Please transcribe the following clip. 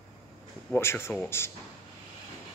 What's your thoughts?